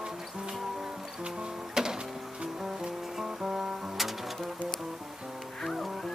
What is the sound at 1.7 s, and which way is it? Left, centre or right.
Music, right.